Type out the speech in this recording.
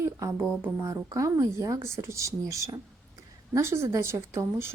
Або обома руками, як зручніше. Наша задача в тому, щоб